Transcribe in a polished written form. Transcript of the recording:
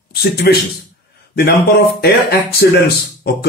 situations, the number of air accidents occur.